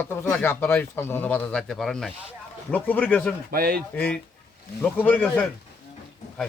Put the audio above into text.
বছর আগে আপনারা এই চন্দ্রগঞ্জ বাজার যাইতে পারেন নাই, লক্ষ্মীপুরে গেছেন, এই লক্ষ্মীপুরে গেছেন।